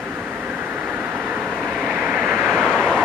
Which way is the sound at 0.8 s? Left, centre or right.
Right.